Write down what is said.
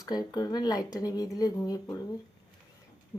Subscribe করবেন। লাইটটা নিভিয়ে দিলে ঘুমিয়ে পড়বে।